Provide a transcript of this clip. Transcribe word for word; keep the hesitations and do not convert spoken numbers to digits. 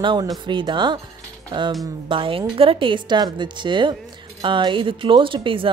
ஒன்று ஃப்ரீ தான். பயங்கர டேஸ்ட்டாக இருந்துச்சு. இது க்ளோஸ்டு பீஸா.